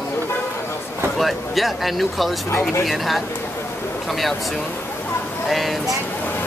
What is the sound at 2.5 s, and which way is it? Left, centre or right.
Speech, left.